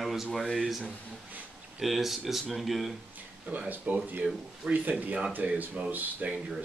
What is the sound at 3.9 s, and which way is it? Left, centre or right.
Speech, right.